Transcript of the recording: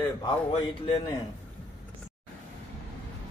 ભાવ હોય એટલે ને.